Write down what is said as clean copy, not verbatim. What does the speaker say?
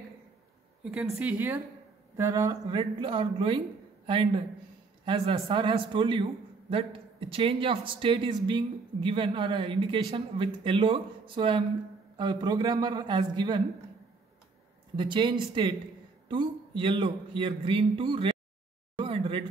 You can see here there are red are glowing, and as sir has told you that change of state is being given or an indication with yellow. So I am a programmer has given the change state to yellow, here green to red and red.